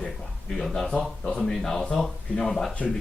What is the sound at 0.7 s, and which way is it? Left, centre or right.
Speech, centre.